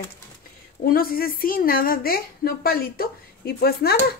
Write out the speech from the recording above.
Uno se dice sin nada de nopalito. Y pues nada.